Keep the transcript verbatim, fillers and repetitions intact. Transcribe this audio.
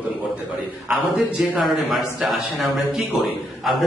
করতে পারি। আমাদের যে কারণে মার্কসটা আসে না, আমরা কি করি? আমরা।